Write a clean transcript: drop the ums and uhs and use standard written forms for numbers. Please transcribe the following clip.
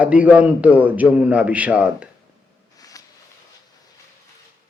দিগন্ত যমুনা বিষাদ।